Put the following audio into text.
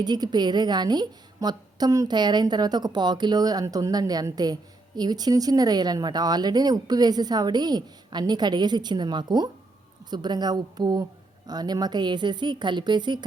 కేజీకి పేరే కానీ మొత్తం తయారైన తర్వాత ఒక పావు కిలో అంత ఉందండి అంతే. ఇవి చిన్న చిన్న రొయ్యలు అనమాట. ఆల్రెడీ ఉప్పు వేసేసి ఆవిడ అన్నీ కడిగేసి ఇచ్చింది మాకు. శుభ్రంగా ఉప్పు నిమ్మకాయ వేసేసి కలిపేసి.